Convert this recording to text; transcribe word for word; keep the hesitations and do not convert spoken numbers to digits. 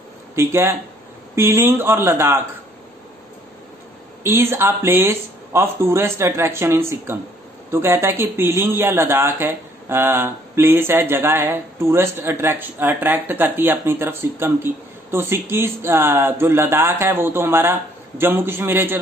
ठीक है, पीलिंग और Ladakh is a place of tourist attraction in Sikkim. तो कहता है कि पीलिंग या लद्दाख है, प्लेस है, जगह है, टूरिस्ट अट्रैक्ट करती है अपनी तरफ सिक्किम की। तो सिक्की जो लद्दाख है वो तो हमारा जम्मू कश्मीर।